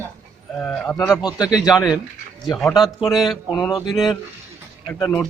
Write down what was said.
আপনারা প্রত্যেকেই জানেন যে হঠাৎ করে 15 দিনের একটা নোটিশ।